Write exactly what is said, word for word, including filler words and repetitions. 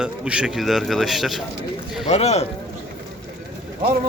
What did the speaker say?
Bu şekilde arkadaşlar. Baran.